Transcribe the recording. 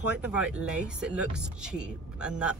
Quite the right lace. It looks cheap, and that